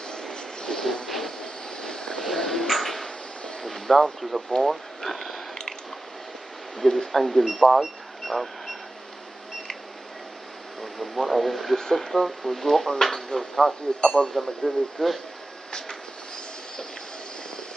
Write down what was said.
Down to the bone, get this angle back up of the bone, and then the sector will go on the cartilage above the maxillary crest.